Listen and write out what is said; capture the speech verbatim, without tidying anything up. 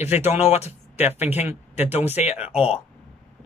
If they don't know what they're thinking, then don't say it at all.